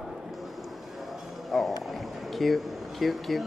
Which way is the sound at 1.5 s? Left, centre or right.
Centre.